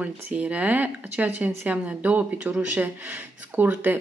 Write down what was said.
Înmulțire, ceea ce înseamnă două piciorușe scurte.